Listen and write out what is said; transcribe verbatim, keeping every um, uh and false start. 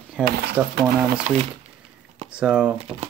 Had stuff going on this week. So.